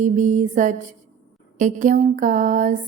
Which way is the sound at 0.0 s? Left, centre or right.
Right.